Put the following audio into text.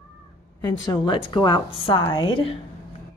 And so let's go outside.